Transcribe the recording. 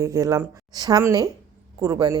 গেলাম। সামনে কুরবানি।